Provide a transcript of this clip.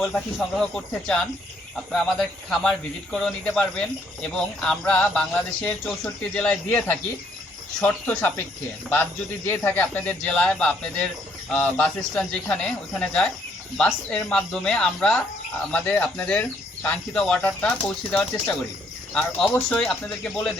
কোয়েল পাখি সংগ্রহ করতে চান, আপনারা আমাদের খামার ভিজিট করেও নিতে পারবেন এবং আমরা বাংলাদেশের 64 জেলায় দিয়ে থাকি শর্ত সাপেক্ষে। বাস যদি যেয়ে থাকে আপনাদের জেলায় বা আপনাদের বাস স্ট্যান্ড যেখানে ওইখানে যায়, বাসের মাধ্যমে আমরা আপনাদের কাঙ্ক্ষিত অর্ডারটা পৌঁছে দেওয়ার চেষ্টা করি। আর অবশ্যই আপনাদেরকে বলে।